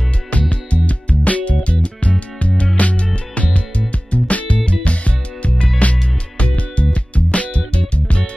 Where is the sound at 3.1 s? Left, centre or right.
Left.